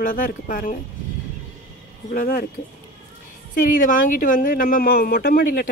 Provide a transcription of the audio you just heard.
இவ்வளோதான் இருக்குது பாருங்கள், இவ்வளோதான் இருக்குது. சரி, இதை வாங்கிட்டு வந்து நம்ம மொட்டை மாடியில்.